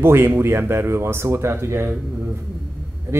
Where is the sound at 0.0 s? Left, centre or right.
Right.